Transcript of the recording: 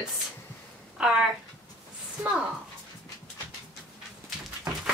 Are small.